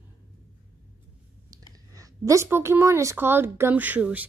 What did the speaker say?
This Pokemon is called Gumshoos.